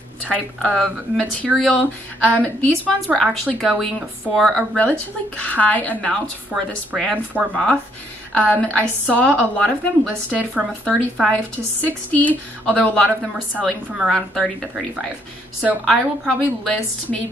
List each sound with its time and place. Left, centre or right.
0.2 s a woman's voice: centre